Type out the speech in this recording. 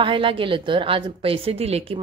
पाहायला गेलं तर आज पैसे दिले की.